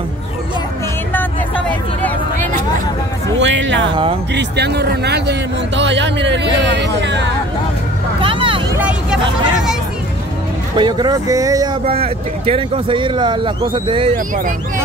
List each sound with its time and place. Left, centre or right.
3.3 s a man's voice: right
3.9 s speech: right
4.3 s a man's voice: right
8.2 s vehicle: right
8.7 s vehicle: centre
10.8 s speech: centre
14.1 s speech: right